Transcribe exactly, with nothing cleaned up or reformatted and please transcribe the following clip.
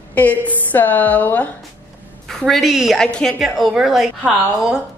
It's so pretty. I can't get over like how